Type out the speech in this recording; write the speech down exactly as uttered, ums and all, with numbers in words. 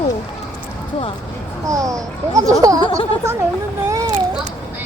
좋아. 어, 뭐가 좋아? 막상 없는데.